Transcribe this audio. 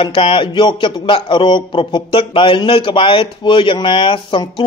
ការយកចិត្តទុកដាក់រកប្រភពទឹកដែលនៅក្បែរធ្វើយ៉ាងណាសង្គ្រោះ។